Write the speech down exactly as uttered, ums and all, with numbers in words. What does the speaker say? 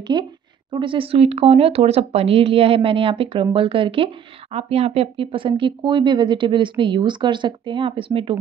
के थोड़े से स्वीट कॉर्न है और थोड़ा सा पनीर लिया है मैंने यहाँ पे क्रम्बल करके। आप यहाँ पे अपनी पसंद की कोई भी वेजिटेबल इसमें यूज़ कर सकते हैं। आप इसमें।